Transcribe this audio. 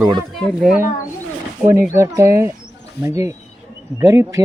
परवडते? ते कोणी करतंय म्हणजे गरीब.